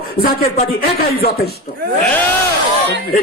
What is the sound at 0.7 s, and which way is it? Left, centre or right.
Speech, left.